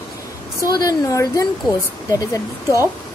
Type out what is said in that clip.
So the northern coast, that is at the top,